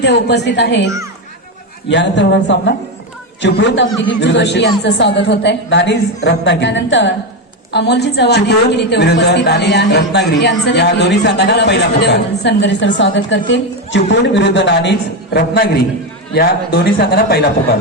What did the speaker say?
इथे उपस्थित आहेत. यानंतर होणार सामना चिपळूण उत्तम दिलीप विरुद्ध जोशी यांचं स्वागत होत आहे. नाणीज रत्नागिरी. त्यानंतर अमोलजी चव्हाण हे चिपळूण देखील इथे उपस्थित आलेले विरुद्ध नाणीज आहेत. यांचं रत्नागिरी या देखील दोन्ही संघांना पहिला पुकार. गुलाबपुष्प देऊन सनगरे सर स्वागत करतील. चिपळूण विरुद्ध नाणीज रत्नागिरी या दोन्ही संघांना पहिला पुकार.